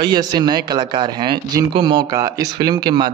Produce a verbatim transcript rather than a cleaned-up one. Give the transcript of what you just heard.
कई ऐसे नए कलाकार हैं जिनको मौका इस फिल्म के माध्यम।